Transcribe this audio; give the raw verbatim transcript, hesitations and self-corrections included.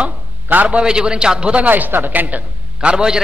కార్బోవేజ్ గురించి అద్భుతంగా ఇస్తాడు కెంట్. కార్బోవేజ్.